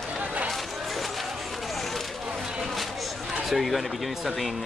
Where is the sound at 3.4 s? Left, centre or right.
Centre.